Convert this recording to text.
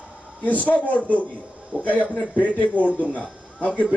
किसको वोट दोगी? वो कही अपने बेटे को वोट दूंगा। हम कि।